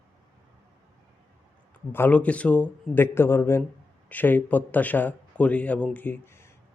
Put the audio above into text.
ভালো কিছু দেখতে পারবেন সেই প্রত্যাশা করি এবং কি।